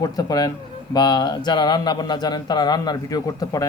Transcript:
করতে পারেন, বা যারা রান্না বান্না জানেন তারা রান্নার ভিডিও করতে পারেন।